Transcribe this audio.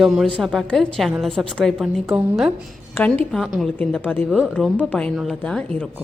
முழுசாக பார்க்க சேனலை சப்ஸ்கிரைப் பண்ணிக்கோங்க. கண்டிப்பாக உங்களுக்கு இந்த பதிவு ரொம்ப பயனுள்ளதாக இருக்கும்.